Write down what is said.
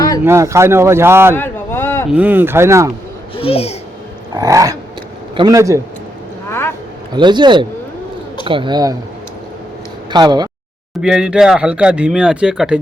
হ্যাঁ, খায় না বাবা ঝাল। খায় না। কেমন আছে? ভালো হয়েছে? হ্যাঁ, খা বাবা। বিরিয়ানিটা হালকা ধিমে আছে কাঠের।